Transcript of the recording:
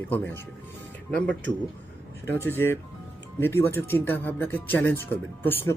কমে আসবে। নাম্বার 2, সেটা হচ্ছে যে নেতিবাচক চিন্তা ভাবনাকে চ্যালেঞ্জ করবেন, প্রশ্ন।